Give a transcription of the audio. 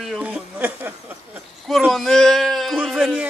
Курва, не. Курва, ні.